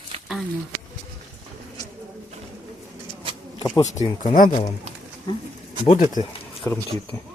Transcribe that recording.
А ну. Капустинка надо вам? Будете хрумтіти?